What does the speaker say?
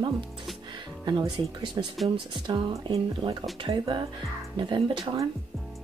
Months. And obviously Christmas films start in like October, November time.